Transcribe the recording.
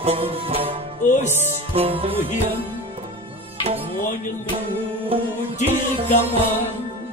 أسۍ وُہین وۄنۍ لوٗٹی کمان۔